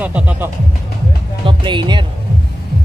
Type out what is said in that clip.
To. To planer.